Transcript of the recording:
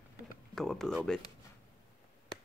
Go up a little bit.